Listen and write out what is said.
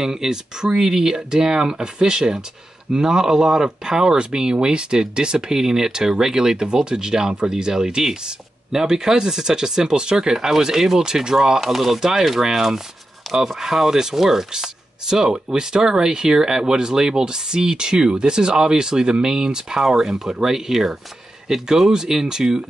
Is pretty damn efficient. Not a lot of power is being wasted dissipating it to regulate the voltage down for these LEDs. Now, because this is such a simple circuit, I was able to draw a little diagram of how this works. So we start right here at what is labeled C2. This is obviously the mains power input right here. It goes into